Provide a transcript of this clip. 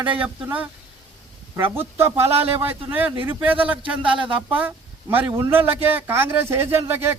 చెప్తున్నా, ప్రభుత్వ ఫలాలు ఏవైతున్నాయో నిరుపేదలకు చెందాలి తప్ప మరి ఉన్నోళ్ళకే, కాంగ్రెస్ ఏజెంట్లకే.